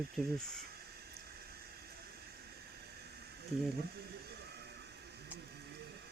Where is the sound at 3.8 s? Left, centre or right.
Right.